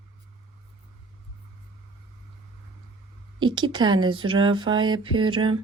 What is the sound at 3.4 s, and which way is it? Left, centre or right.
Speech, centre.